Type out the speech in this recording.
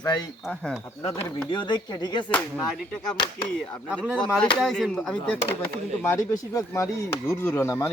ভাই, হ্যাঁ। আপনাদের ভিডিও দেখে ঠিক আছে, মাটিটা কাম কি আপনাদের মাটিটা আইছেন আমি দেখতে পাচ্ছি, কিন্তু মাটি বেশিরভাগ মাটি ঝুরঝুরো না মাটি।